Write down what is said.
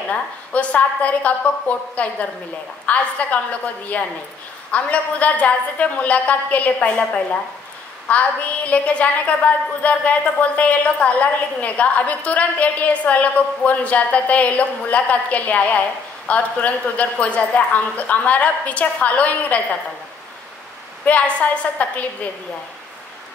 ना, वो 7 तारीख आपको कोर्ट का इधर मिलेगा। आज तक हम लोग को दिया नहीं। हम लोग उधर जाते थे मुलाकात के लिए पहला पहला, अभी लेके जाने के बाद उधर गए तो बोलते ये लोग अलग लिखने का। अभी तुरंत ATS वालों को फोन जाता था, ये लोग मुलाकात के लिए आया है, और तुरंत उधर पहुंच जाता है। हमारा पीछे फॉलोइंग रहता था, फिर ऐसा ऐसा तकलीफ दे दिया है।